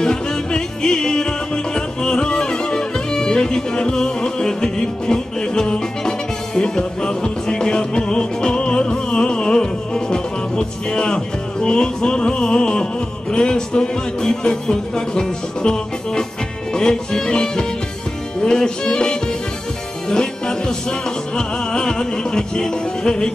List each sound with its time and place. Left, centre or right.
0.0 s music: centre